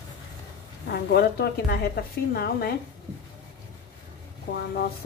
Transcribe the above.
Agora tô aqui na reta final, né? Com a nossa.